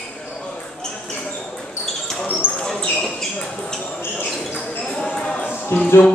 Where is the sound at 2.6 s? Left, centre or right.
Centre.